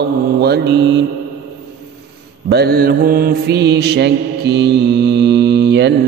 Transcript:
الأولين بل هم في شك.